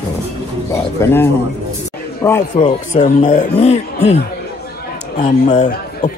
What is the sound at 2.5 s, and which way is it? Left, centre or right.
Speech, left.